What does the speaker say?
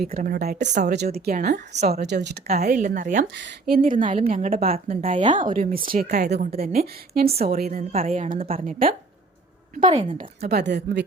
വിക്രമിനോടായിട്ട് sorry ചോദിക്കുകയാണ്. Sorry ചോദിച്ചിട്ട് കാര്യമില്ലെന്നറിയാം, എന്നിരുന്നാലും ഞങ്ങളുടെ ഭാഗത്തുനിന്നുണ്ടായ ഒരു മിസ്റ്റേക്ക് ആയതുകൊണ്ട് തന്നെ ഞാൻ സോറി എന്ന് പറയുകയാണെന്ന് പറഞ്ഞിട്ട് പറയുന്നുണ്ട്. അപ്പോൾ അത്.